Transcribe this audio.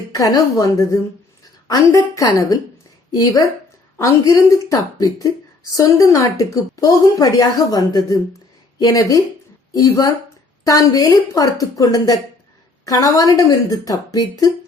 கனவு வந்தது. அந்த கனவில் இவர் அங்கிருந்து தப்பித்து சொந்த நாட்டுக்கு போகும்படியாக வந்தது. எனவே இவர் தான் வேலை பார்த்து கொண்டிருந்த கணவனிடமிருந்து தப்பித்து